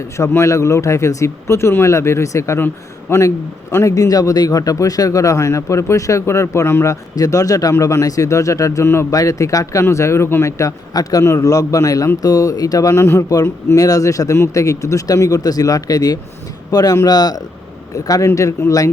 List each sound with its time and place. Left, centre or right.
0.0 s a man's voice: left
7.7 s a man's voice: left
8.9 s speech: left
9.1 s a man's voice: left
10.6 s a man's voice: left
12.9 s a man's voice: left
13.8 s speech: left
17.9 s a man's voice: left